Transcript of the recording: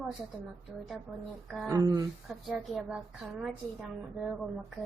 와서도 막 놀다 보니까 갑자기 막 강아지랑 놀고 막.